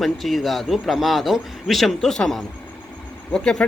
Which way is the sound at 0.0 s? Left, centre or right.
Centre.